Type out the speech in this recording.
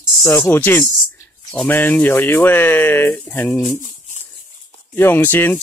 这附近，我们有一位很用心。